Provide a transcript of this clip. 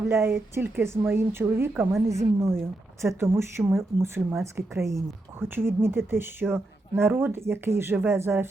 Тільки з моїм чоловіком, а не зі мною. Це тому, що ми у мусульманській країні. Хочу відмітити, що народ, який живе зараз.